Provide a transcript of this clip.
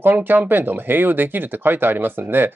他のキャンペーンとも併用できるって書いてありますんで、